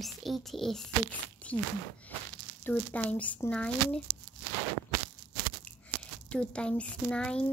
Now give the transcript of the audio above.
8 is 16. 2 times 9. 2 times 9.